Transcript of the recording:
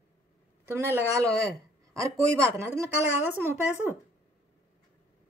तुमने लगा लो है। अरे कोई बात ना, तुमने का लगा लो सो मुँह पे ऐसो?